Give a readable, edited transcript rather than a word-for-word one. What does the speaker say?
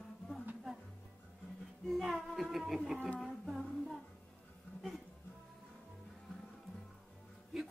Bamba. La la bamba. You.